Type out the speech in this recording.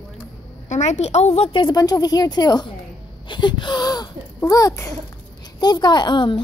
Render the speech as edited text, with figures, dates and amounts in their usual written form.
There might be, oh look, there's a bunch over here too. Look, they've got